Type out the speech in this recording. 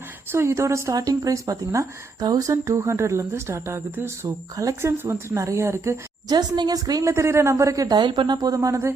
So இதோட starting price பார்த்தீங்கன்னா 1200லேருந்து start ஆகுது. ஸோ கலெக்ஷன்ஸ் வந்துட்டு நிறையா இருக்குது. ஜஸ்ட் நீங்கள் ஸ்க்ரீனில் தெரிகிற நம்பருக்கு டயல் பண்ணால் போதுமானது.